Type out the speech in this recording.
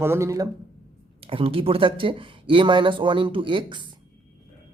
Common নিয়ে নিলাম। এখন কি পড়ে থাকছে? A minus one into x।